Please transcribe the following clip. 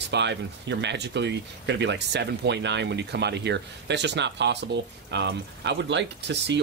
5 and you're magically going to be like 7.9 when you come out of here. That's just not possible. I would like to see